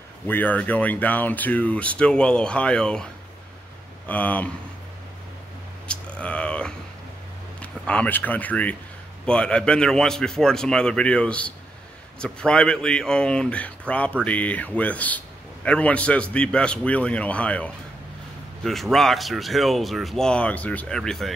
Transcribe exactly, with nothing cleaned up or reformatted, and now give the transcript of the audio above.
We are going down to Stillwell, Ohio, um, uh, Amish country, but I've been there once before in some of my other videos. It's a privately owned property with, everyone says, the best wheeling in Ohio. There's rocks, there's hills, there's logs, there's everything.